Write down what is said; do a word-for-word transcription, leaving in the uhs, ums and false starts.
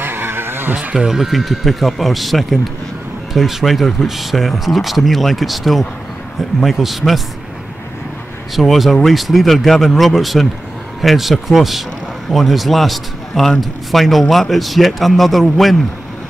Just uh, looking to pick up our second place rider, which uh, looks to me like it's still uh, Michael Smith. So as our race leader, Gavin Robertson heads across on his last and final lap, it's yet another win.